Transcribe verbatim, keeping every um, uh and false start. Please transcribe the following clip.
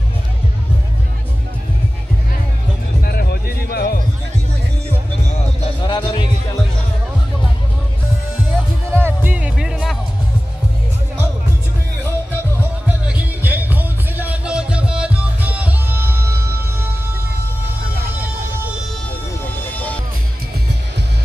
ହଜି ଯିବା ହୋ, ଧରା ଧରି ହେଇକି ଚାଲ। ଭିଡ଼ ନା।